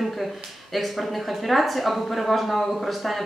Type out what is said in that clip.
Експортних операцій або переважного використання.